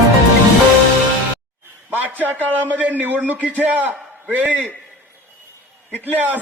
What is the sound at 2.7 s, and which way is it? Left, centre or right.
A man's voice, right.